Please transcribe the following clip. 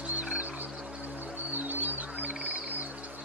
(no speech)